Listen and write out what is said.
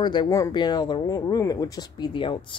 There won't be another room, it would just be the outside.